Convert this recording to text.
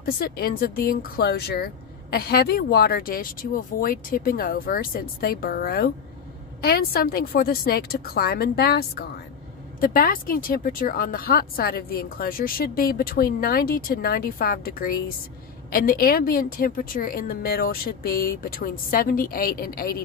Opposite ends of the enclosure, a heavy water dish to avoid tipping over since they burrow, and something for the snake to climb and bask on. The basking temperature on the hot side of the enclosure should be between 90 to 95 degrees, and the ambient temperature in the middle should be between 78 and 80